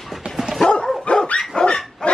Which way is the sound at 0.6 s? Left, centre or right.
Left.